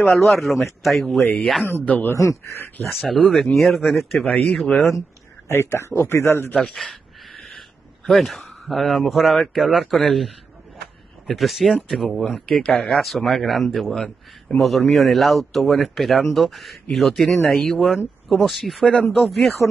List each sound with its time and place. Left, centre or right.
0.0 s a man's voice: centre
2.1 s a man's voice: left
2.9 s a man's voice: centre
5.5 s speech: left
6.7 s a sound: centre
9.6 s a man's voice: centre
11.3 s a man's voice: centre
13.9 s speech: left
14.6 s a man's voice: centre